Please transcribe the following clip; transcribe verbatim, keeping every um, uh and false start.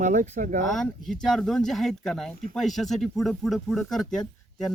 मला एक सांगा. आणि ही चार दोन जे आहेत का नाही, ती पैशासाठी पुढं पुढं पुढं करतात. त्यांना.